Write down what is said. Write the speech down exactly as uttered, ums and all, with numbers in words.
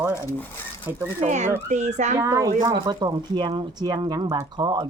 อันให้ตรง แม่ ๆเลย ตีสาม ยาย ตัวอยู่ ยายบ่ต้องเทียงเชียงหยังบาดขอเอา